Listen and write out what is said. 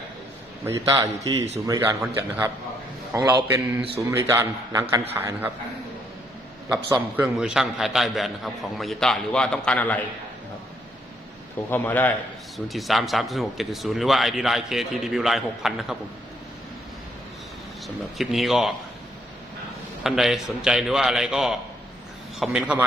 มากิต้าอยู่ที่ศูนย์บริการขอนแก่นนะครับ ของเราเป็นศูนย์บริการหลังการขายนะครับ รับซ่อมเครื่องมือช่างภายใต้แบรนด์นะครับ ของมากิต้าหรือว่าต้องการอะไรนะครับ โทรเข้ามาได้ 0 4 3 3 0 6 7 0 หรือว่า ID Line KTW Line 6000 นะครับผม สำหรับคลิปนี้ก็ ท่านใดสนใจหรือว่าอะไรก็ คอมเมนต์เข้ามา